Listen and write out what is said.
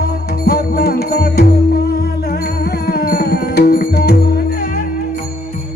भक्तांचा गोपाल. तुका म्हणे.